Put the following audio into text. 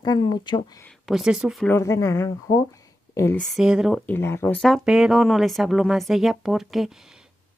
Mucho, pues es su flor de naranjo, el cedro y la rosa, pero no les hablo más de ella porque